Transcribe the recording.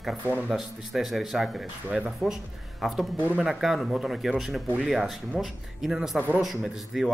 καρφώνοντας τις τέσσερις άκρες στο έδαφος. Αυτό που μπορούμε να κάνουμε όταν ο καιρός είναι πολύ άσχημος είναι να σταυρώσουμε τις δύο